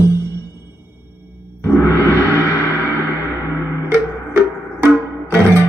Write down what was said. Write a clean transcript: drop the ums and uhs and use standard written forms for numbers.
(no speech)